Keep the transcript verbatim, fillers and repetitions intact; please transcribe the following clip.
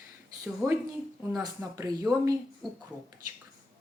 Сьогодні у нас на прийомі укропчик.